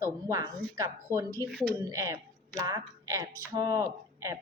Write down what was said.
สมหวังกับคนที่คุณแอบรัก แอบชอบ แอบ